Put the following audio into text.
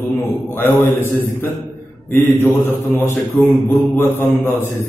Аябай эле сездик да, и жогору жактан вообще көңүл бурулбай атканын дагы сездик.